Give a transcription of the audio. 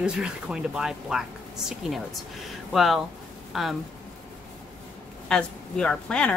Was really going to buy black sticky notes. Well, as we are planners,